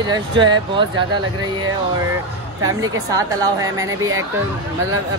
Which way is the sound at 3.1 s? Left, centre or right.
Centre.